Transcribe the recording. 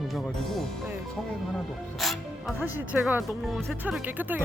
젖어가지고 네. 성에가 하나도 없어. 아, 사실 제가 너무 세차를 깨끗하게.